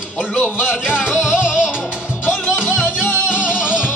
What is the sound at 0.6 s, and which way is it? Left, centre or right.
Music, centre.